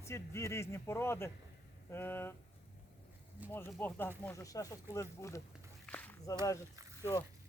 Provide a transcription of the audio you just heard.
Ці дві різні породи. Може, Бог дасть, може, ще щось колись буде. Залежить все.